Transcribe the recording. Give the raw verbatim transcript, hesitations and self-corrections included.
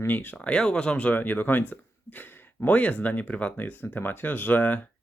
Mniejsza. A ja uważam, że nie do końca. Moje zdanie prywatne jest w tym temacie, że